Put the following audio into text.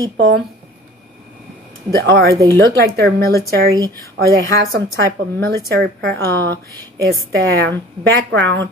People, or they look like they're military, or they have some type of military background.